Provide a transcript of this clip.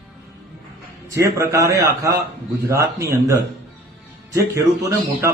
જે પ્રકારે આખા ગુજરાતની અંદર જે ખેડૂતોને મોટા